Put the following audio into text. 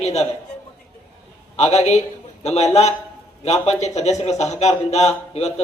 ಇದ್ದಾವೆ. ಹಾಗಾಗಿ ನಮ್ಮ ಎಲ್ಲ ಗ್ರಾಮ ಪಂಚಾಯತ್ ಸದಸ್ಯರ ಸಹಕಾರದಿಂದ ಇವತ್ತು.